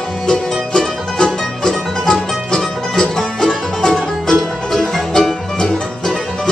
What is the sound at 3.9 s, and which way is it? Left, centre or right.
Music, centre.